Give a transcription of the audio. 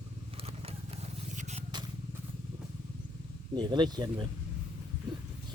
นี่ก็เลยเขียนไว้